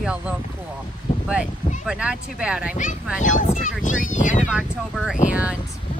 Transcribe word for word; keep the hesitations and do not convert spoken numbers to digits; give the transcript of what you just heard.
A little cool, but but not too bad. I mean, come on now, it's trick or treat the end of October, and